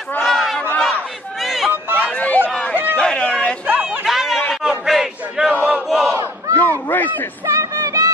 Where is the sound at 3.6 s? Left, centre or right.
Right.